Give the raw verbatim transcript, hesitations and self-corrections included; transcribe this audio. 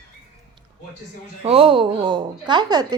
हो हो हो काय करते?